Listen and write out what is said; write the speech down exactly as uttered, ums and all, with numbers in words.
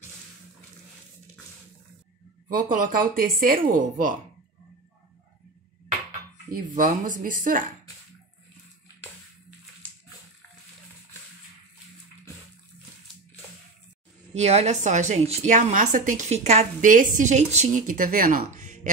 Vou colocar o terceiro ovo, ó. E vamos misturar. E olha só, gente, e a massa tem que ficar desse jeitinho aqui, tá vendo, ó?